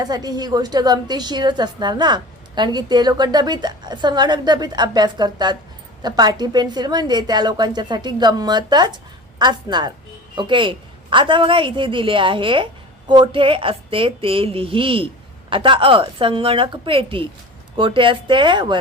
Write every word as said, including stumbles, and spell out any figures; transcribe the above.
साठी ही गोष्ट गमतीशीरच असणार ना, कारण की ते लोक डबीत, संगणक डबीत अभ्यास करतात, तर पाटी पेन्सिल म्हणजे त्या लोकांच्यासाठी गंमतच असणार. ओके, आता बघा, इथे दिले आहे कोठे असते ते लिही. आता अ, संगणक पेटी कोठे असते?